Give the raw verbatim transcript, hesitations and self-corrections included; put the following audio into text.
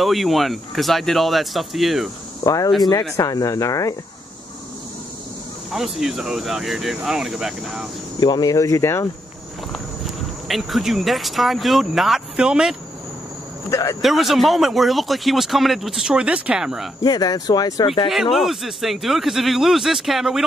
Owe you one, because I did all that stuff to you. Well, I owe you next time then, alright? I'm just gonna use the hose out here, dude. I don't want to go back in the house. You want me to hose you down? And could you next time, dude, not film it? There was a moment where it looked like he was coming to destroy this camera. Yeah, that's why I started backing off. We can't lose this thing, dude, because if we lose this camera, we don't.